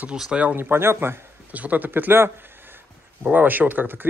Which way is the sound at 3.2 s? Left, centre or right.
Right.